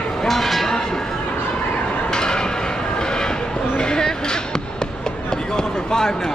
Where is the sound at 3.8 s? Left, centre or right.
Centre.